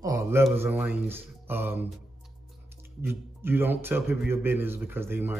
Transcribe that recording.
Levels and lanes. You don't tell people your business because they might.